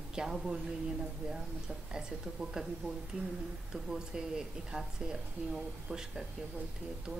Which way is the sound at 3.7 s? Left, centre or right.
Centre.